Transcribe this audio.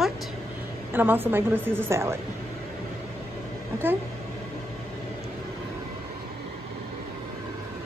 And I'm also making a Caesar salad. Okay?